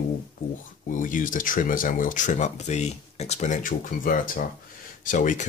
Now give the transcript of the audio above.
We'll use the trimmers and we'll trim up the exponential converter so we can